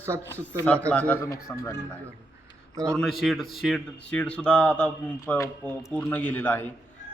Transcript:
60-70 60 लाखाचं नुकसान झालेलं आहे. पूर्ण शेड सुद्धा आता पूर्ण गेलेलं आहे.